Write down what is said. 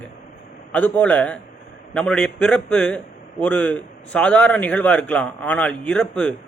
அதுபோல் நம்மளுடைய பிறப்பு ஒரு சாதாரண நிகழ்வாக இருக்கலாம், ஆனால் இறப்பு